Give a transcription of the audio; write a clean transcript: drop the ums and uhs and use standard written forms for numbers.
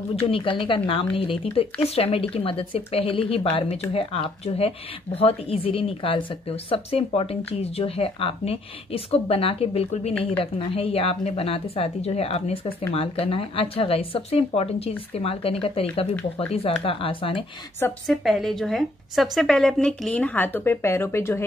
जो निकलने का नाम नहीं लेती। तो इस रेमेडी की मदद से पहले ही बार में जो है आप जो है बहुत इजीली निकाल सकते हो। सबसे इंपॉर्टेंट चीज़ जो है आपने इसको बना के बिल्कुल भी नहीं रखना है या आपने बनाते साथ ही जो है आपने इसका इस्तेमाल करना है। अच्छा गाइस, सबसे इंपॉर्टेंट चीज़ इस्तेमाल करने का तरीका भी बहुत ही ज़्यादा आसान है। सबसे पहले अपने क्लीन हाथों पे, पैरों पे जो है।